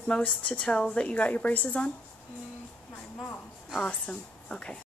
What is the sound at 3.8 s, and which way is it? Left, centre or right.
Speech, centre.